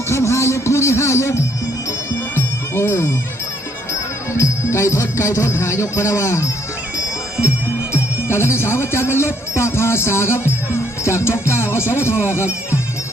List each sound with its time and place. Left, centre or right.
0.1 s music: left
4.4 s music: left
8.3 s music: left
11.8 s speech: right